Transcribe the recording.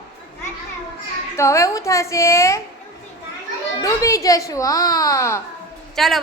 તો હવે શું થશે? ડૂબી જશું. હા, ચાલો.